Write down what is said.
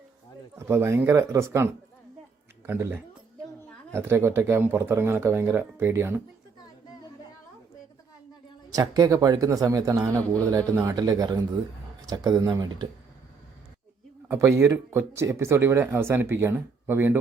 അപ്പോൾ ഭയങ്കര റിസ്ക്കാണ്. കണ്ടില്ലേ, രാത്രിയൊക്കെ ഒറ്റയ്ക്കാകുമ്പോൾ പുറത്തിറങ്ങാനൊക്കെ ഭയങ്കര പേടിയാണ്. ചക്കയൊക്കെ പഴുക്കുന്ന സമയത്താണ് ആന കൂടുതലായിട്ട് നാട്ടിലേക്ക് ഇറങ്ങുന്നത്, ചക്ക തിന്നാൻ വേണ്ടിയിട്ട്. അപ്പോൾ ഈ ഒരു കൊച്ചു എപ്പിസോഡ് ഇവിടെ അവസാനിപ്പിക്കുകയാണ്. അപ്പോൾ വീണ്ടും.